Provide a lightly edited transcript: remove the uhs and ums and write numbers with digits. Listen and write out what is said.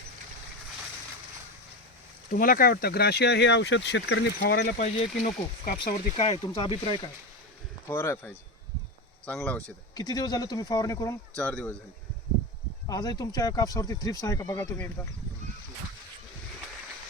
तुम्हाला काय वाटतं, ग्राशिया हे औषध शेतकऱ्यांनी फवारायला पाहिजे की नको कापसावरती? काय तुमचा अभिप्राय काय? फवाराय पाहिजे, चांगलं औषध आहे. किती दिवस झाले तुम्ही फवारणी करून? 4 दिवस झाले. आजही तुमच्या कापसावरती थ्रिप्स आहे का बघा तुम्ही एकदा.